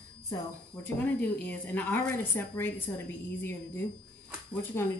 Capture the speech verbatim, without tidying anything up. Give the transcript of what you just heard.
So what you're gonna do is, and I already separated so it'll be easier to do. What you're gonna